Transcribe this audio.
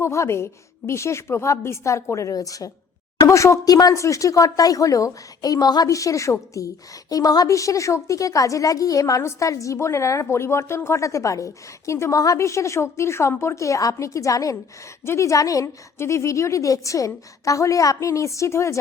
প্রভাবে বিশেষ প্রভাব বিস্তার করে রয়েছে। সর্বশক্তিমান সৃষ্টিকর্তাই হল এই মহাবিশ্বের শক্তি। এই মহাবিশ্বের শক্তিকে কাজে লাগিয়ে মানুষ তার জীবনে নানা পরিবর্তন ঘটাতে পারে। কিন্তু মহাবিশ্বের শক্তির সম্পর্কে আপনি কি জানেন? যদি জানেন, যদি ভিডিওটি দেখছেন, তাহলে আপনি নিশ্চিত হয়ে।